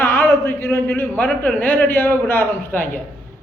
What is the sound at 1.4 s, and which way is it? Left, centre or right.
A woman's voice, left.